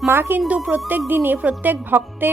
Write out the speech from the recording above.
মা কিন্তু প্রত্যেক দিনই প্রত্যেক ভক্তের।